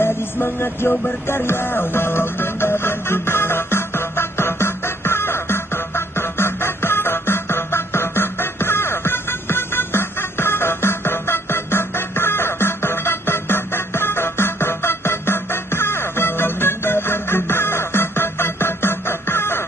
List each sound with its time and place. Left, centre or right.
0.0 s music: left